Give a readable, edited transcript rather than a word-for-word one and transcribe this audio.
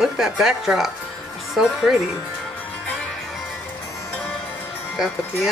Look at that backdrop. It's so pretty. Got the piano.